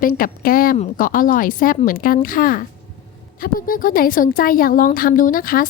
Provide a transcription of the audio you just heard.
เป็นกับแก้มก็อร่อยแซ่บเหมือนกันค่ะ ถ้าเพื่อนๆคนไหนสนใจอยากลองทำดูนะคะ